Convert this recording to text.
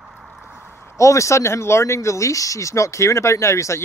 All of a sudden, him learning the leash, he's not caring about now. He's like,